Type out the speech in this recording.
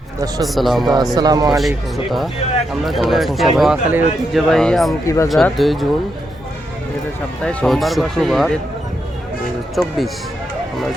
দর্শক আসসালামু আলাইকুম। শ্রোতা, আমরা চলে আসছি নোয়াখালীর ঐতিহ্যবাহী আমকি বাজার। 14 জুন, এটা সপ্তাহে সোমবার বসে শুক্রবার। ঈদের 2024। আমরা।